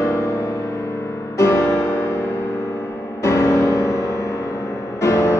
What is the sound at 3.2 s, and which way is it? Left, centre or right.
Music, left.